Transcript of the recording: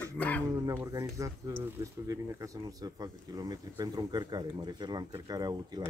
Ne-am organizat destul de bine ca să nu se facă kilometri pentru încărcare. Mă refer la încărcarea utilajelor.